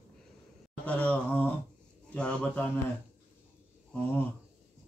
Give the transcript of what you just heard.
करो। हाँ, क्या बताना है? हाँ।